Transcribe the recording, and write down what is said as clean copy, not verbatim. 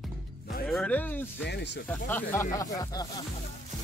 There it is. Danny said, fuck that.